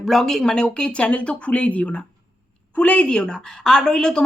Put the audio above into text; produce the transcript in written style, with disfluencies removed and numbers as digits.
Blogging মানে ওকে channel তো খুলেই দিও না, খুলেই দিও না। আর রইলো।